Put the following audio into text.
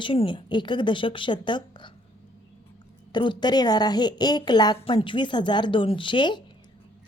0, एकक, दशक, शतक. तर उत्तर येणार आहे 1,25,200.